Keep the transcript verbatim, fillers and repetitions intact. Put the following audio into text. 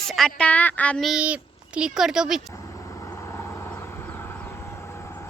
आता आम्ही क्लिक करतो.